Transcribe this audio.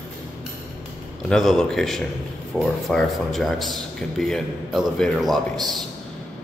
Another location for FireFOAM jacks can be in elevator lobbies.